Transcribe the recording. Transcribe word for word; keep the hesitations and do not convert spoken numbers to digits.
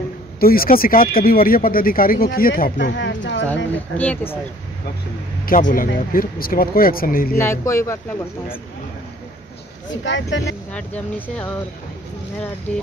तो इसका शिकायत कभी वरीय पदाधिकारी को किए थे आप लोग? किए थे सर। क्या बोला गया फिर उसके बाद? कोई एक्शन नहीं लिया? नहीं, कोई बात नहीं बोलता है। घाट जमनी से और मेरा।